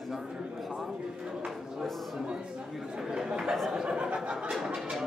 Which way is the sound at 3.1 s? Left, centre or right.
Centre.